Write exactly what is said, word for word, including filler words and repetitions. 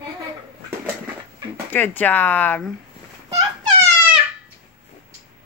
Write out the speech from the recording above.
Good job.